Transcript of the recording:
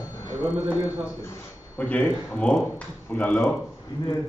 Εγώ είμαι τελείως άσχετος. Οκ, αμό, πολύ καλό. Είναι.